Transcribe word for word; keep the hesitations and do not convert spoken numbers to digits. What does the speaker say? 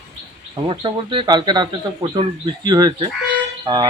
সমস্যা বলতে কালকে রাতে তো প্রচুর বৃষ্টি হয়েছে আর।